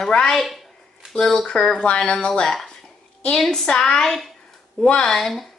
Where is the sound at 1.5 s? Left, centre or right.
Centre.